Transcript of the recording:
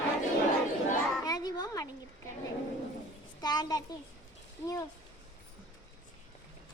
தீபம் அடங்கியிருக்கிறது. Standard news.